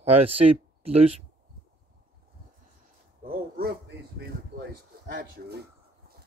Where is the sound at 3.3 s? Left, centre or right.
Right.